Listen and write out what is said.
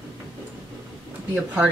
Be a part